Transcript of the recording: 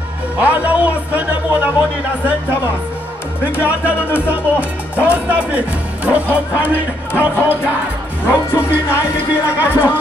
All the who spend them own money in a St. Thomas. They can't tell you something. Don't stop it. Go come foreign, go come down. From juvenile, me feel like a truck.